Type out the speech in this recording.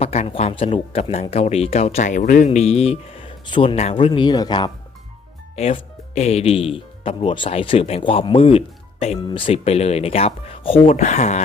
ประกันความสนุกกับหนังเกาหลีเกาใจเรื่องนี้ ส่วนหนังเรื่องนี้เหรอครับ FAD ตำรวจสายสืบแห่งความมืดเต็ม10ไปเลยนะครับ โคตรหา